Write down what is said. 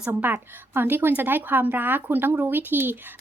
สมบัติก่อนที่คุณจะได้ความรักคุณต้องรู้วิธี